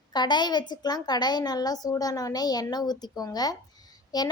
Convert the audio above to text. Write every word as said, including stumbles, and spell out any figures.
கடாய் வச்சுக்கலாம். கடாய் நல்லா சூடானோடனே எண்ணெய் ஊற்றிக்கோங்க. எண்ணெய்.